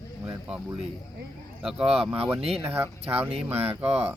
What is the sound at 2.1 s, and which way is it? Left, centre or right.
Speech, right.